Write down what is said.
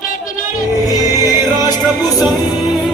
ఈ రాష్ట్రపు.